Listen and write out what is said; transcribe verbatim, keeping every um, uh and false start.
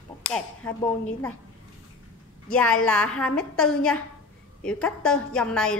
Một kẹp hai bô như thế này. Dài là hai mét tư nha. Hiệu Cutter, dòng này.